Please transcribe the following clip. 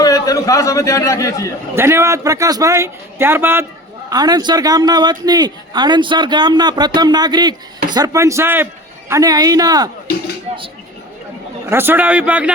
તેનું ખાસ અમે ધ્યાન રાખીએ છીએ. ધન્યવાદ પ્રકાશભાઈ. ત્યારબાદ આણંદસર ગામના વતની, આણંદસર ગામના પ્રથમ નાગરિક સરપંચ સાહેબ અને અહીંના રસોડા વિભાગના.